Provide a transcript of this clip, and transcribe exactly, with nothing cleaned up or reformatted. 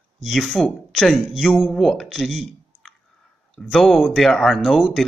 以复镇优渥之意。Though there are no.